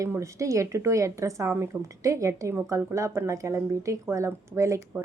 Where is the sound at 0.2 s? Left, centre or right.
Right.